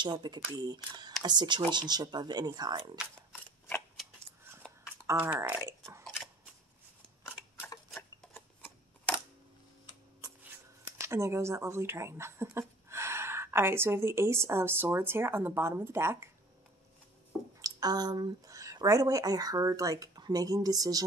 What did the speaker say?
It could be a situationship of any kind. All right. And there goes that lovely train. All right, so we have the Ace of Swords here on the bottom of the deck. Right away, I heard like making decisions.